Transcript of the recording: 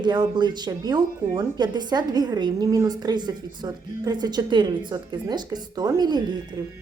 Для обличчя Біокон 52 гривні, мінус 30%, 34% знижки 100 мл.